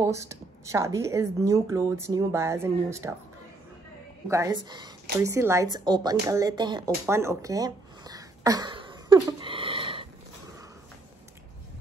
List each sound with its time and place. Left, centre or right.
0.0 s speech: centre
4.3 s speech: centre